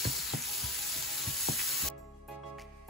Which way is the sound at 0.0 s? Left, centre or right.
Centre.